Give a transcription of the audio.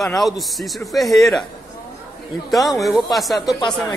Canal do Cícero Ferreira. Então eu vou passar, tô passando.